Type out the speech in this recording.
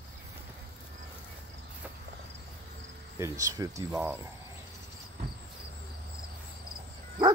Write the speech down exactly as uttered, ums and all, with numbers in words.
It is fifty long.